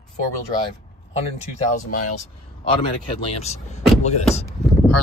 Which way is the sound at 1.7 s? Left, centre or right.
Left.